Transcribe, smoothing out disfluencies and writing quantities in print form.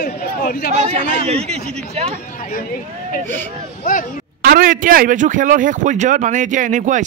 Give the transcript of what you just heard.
আৰু এতিয়া আহি পাইছোঁ খেলৰ শেষ পৰ্যায়ত, মানে এতিয়া এনেকুৱা।